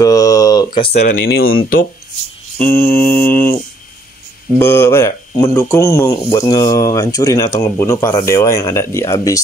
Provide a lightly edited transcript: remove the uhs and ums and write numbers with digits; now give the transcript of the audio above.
Ke Castellan ini untuk apa ya, mendukung buat ngancurin atau ngebunuh para dewa yang ada di Abyss.